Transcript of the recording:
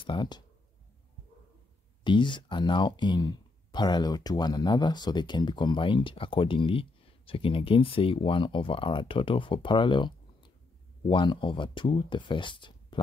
That these are now in parallel to one another, so they can be combined accordingly. So you can again say 1 over R total for parallel, 1 over 2, the first.